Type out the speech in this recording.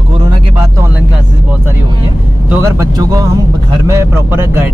Corona के बाद तो ऑनलाइन क्लासेस बहुत सारी हो गई है, तो अगर बच्चों को हम घर में प्रॉपर गाइड।